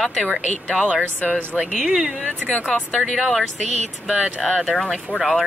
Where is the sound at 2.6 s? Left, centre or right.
Centre.